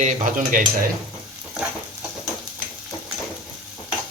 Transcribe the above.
भाजून घ्यायचं आहे.